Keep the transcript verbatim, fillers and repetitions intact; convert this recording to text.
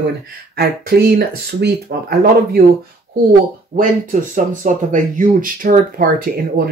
A clean sweep up. A lot of you who went to some sort of a huge third party in order.